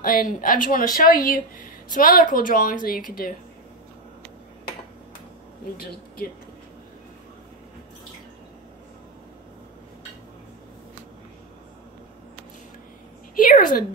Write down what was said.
And I just want to show you some other cool drawings that you could do. Let me just get. Here's a